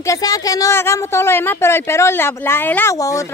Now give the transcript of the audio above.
Que sea que no hagamos todo lo demás, pero el perol, el agua otra.